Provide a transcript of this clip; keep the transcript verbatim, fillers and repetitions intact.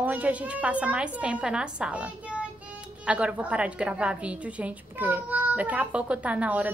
Onde a gente passa mais tempo é na sala. Agora eu vou parar de gravar vídeo, gente, porque daqui a pouco tá na hora.